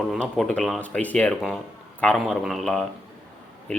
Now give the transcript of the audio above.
போடணுன்னா போட்டுக்கலாம். ஸ்பைஸியாக இருக்கும், காரமாக இருக்கும் நல்லா.